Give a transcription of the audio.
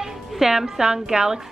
Samsung Galaxy.